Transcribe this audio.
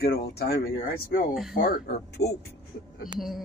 Good old time in here. I smell a fart or poop.